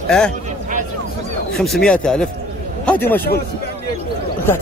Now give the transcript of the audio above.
500,000. هادو ما شغل.